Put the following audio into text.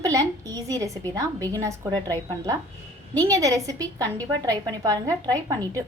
Simple and easy recipe தான், beginners கூட try பண்ணலாம். நீங்கள் இந்த ரெசிபி கண்டிப்பாக ட்ரை பண்ணி பாருங்கள். ட்ரை பண்ணிவிட்டு